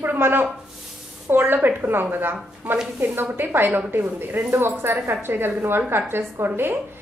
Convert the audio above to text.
ఇప్పుడు మనం ఫోల్డ్లో పెట్టుకున్నాం కదా, మనకి కింద ఒకటి పైన ఒకటి ఉంది. రెండు ఒకసారి కట్ చేయగలిగిన వాళ్ళు కట్ చేసుకోండి.